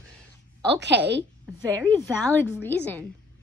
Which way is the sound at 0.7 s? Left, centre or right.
Right.